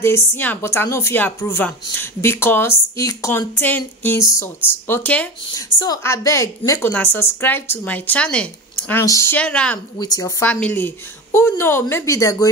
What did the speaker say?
Dey see am, but I no fit approve am because e contain insult. Okay, so abeg make una subscribe to my channel and share am with your family. Who know, maybe they go.